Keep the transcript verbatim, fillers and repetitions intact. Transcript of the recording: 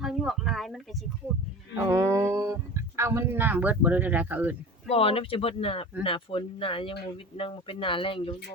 เฮายวกหลายมันก็สิขุ่น โอ้ เอามันน้ำเบิดบ่ได้ได้เขาเอิ้น บ่น่าจะเบิดหน้าหน้าฝนหน้ายังบ่วิดยังบ่เป็นหน้าแล้งอยู่.